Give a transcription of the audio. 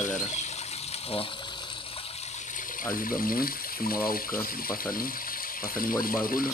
Galera. Ó, ajuda muito a estimular o canto do passarinho. O passarinho gosta de barulho.